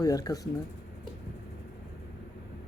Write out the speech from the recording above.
Arkasını.